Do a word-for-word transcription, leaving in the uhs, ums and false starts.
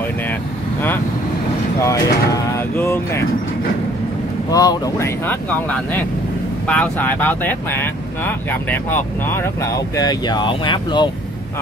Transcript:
Nè, đó. Rồi à, gương nè, vô đủ đầy hết, ngon lành ha, bao xài bao test mà. Nó gầm đẹp không, nó rất là ok, giờ ổn áp luôn.